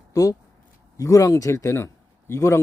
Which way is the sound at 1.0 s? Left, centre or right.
Left.